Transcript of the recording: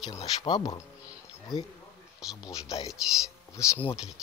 На швабру, вы заблуждаетесь. Вы смотрите.